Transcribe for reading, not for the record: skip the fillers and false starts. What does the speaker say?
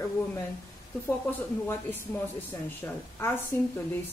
A woman to focus on what is most essential. Ask him to listen.